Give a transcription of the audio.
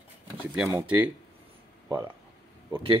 C'est bien monté. Voilà. Ok.